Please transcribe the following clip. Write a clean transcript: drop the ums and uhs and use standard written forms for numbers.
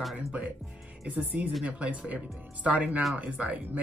But it's a season and place for everything. Starting now is like